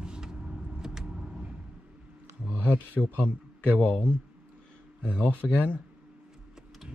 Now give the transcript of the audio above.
Well, I heard the fuel pump go on and then off again.